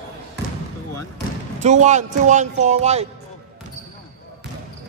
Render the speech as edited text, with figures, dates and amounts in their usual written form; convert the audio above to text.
2-1. 2-1, 2-1 for white.